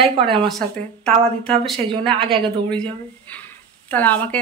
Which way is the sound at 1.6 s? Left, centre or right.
Centre.